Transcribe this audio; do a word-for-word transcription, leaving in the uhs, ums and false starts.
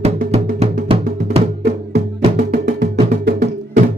(no speech)